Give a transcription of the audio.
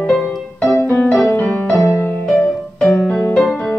(no speech)